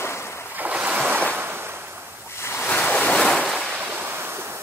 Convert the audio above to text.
(no speech)